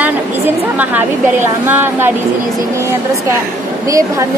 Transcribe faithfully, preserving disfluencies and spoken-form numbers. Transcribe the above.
Izin sama Habib dari lama nggak diizin-izinin, terus kayak Bib hamil.